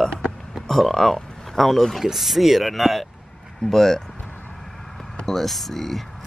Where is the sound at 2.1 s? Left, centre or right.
Centre.